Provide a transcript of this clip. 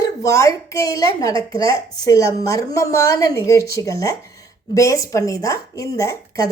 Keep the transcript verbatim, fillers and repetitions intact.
வாழ்க்கையில் நடக்கிற சில மர்மமான நிகழ்ச்சிகளை பேஸ் பண்ணி தான் இந்த கதை.